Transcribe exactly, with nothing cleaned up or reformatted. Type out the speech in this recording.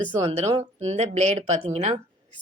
வந்துடும். இந்த பிளேடு பார்த்தீங்கன்னா.